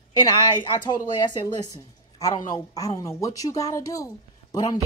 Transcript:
And I told the lady, I said, listen, I don't know what you got to do, but I'm